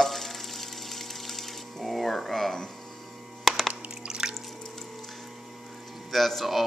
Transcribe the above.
Or that's all.